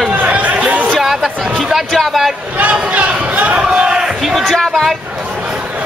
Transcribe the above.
Keep the jab, that's it. Keep that jab out. Keep the jab out.